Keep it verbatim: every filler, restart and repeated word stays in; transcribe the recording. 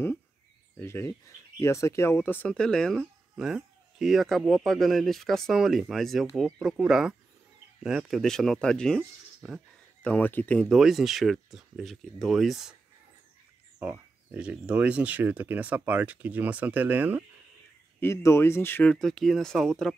Veja aí. E essa aqui é a outra Santa Helena, né? Que acabou apagando a identificação ali. Mas eu vou procurar, né? Porque eu deixo anotadinho, né? Então aqui tem dois enxertos, veja aqui, dois, ó, veja aí, dois enxertos aqui nessa parte aqui de uma Santa Helena e dois enxertos aqui nessa outra.